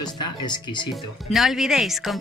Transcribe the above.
Está exquisito. No olvidéis.